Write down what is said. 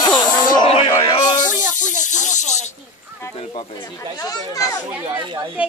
El papel. Sí, que ahí se te ve más, Julio, ahí, ahí.